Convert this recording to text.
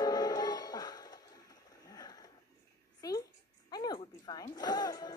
See? I knew it would be fine.